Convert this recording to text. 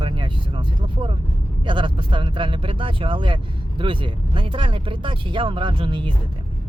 Забороняючий сигнал світлофору. Я зараз поставлю нейтральну передачу, але, друзі, на нейтральній передачі я вам раджу не їздити.